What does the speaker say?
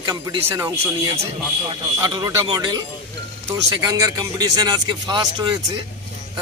Competition অংশ নিয়েছে 18টা model. তো সেখানকার কম্পিটিশন আজকে ফার্স্ট হয়েছে।